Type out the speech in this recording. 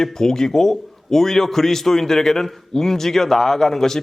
복이고 오히려 그리스도인들에게는 움직여 나아가는 것이